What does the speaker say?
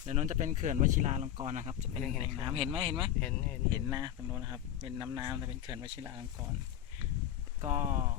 เดี๋ยวนู้นจะเป็นเขื่อนวชิราลงกรณ์นะครับ จะเป็นแอ่งน้ำเห็นไหมเห็นไหม เห็นเห็น เห็นนะตรงนู้นนะครับ เป็นน้ำจะเป็นเขื่อนวชิราลงกรณ์ ก็